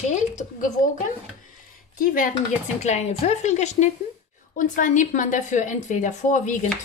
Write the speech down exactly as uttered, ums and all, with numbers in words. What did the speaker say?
Geschält, gewogen. Die werden jetzt in kleine Würfel geschnitten. Und zwar nimmt man dafür entweder vorwiegend